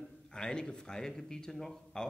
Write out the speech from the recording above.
Einige freie Gebiete noch, auch.